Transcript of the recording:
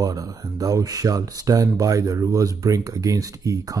And thou shalt stand by the river's brink against E.